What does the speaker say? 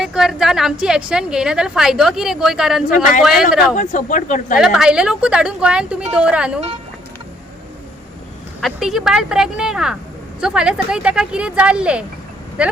गोंयकार जावन आमची एक्शन घेयना जाल्यार फायदो कितें गोंयकारांचो हांगा गोंयान रावन? सपोर्ट करता. जाल्यार भायले लोकूच हाडून गोंयान तुमी दवरा न्हू. आतां तेजी बायल प्रेग्नेंट आहा, सो फाल्यां सकाळी ताका कितें जाल्लें. जाल्यार.